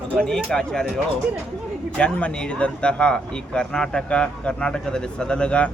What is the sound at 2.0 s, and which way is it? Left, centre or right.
Speech, left.